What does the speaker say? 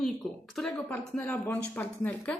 Którego partnera bądź partnerkę.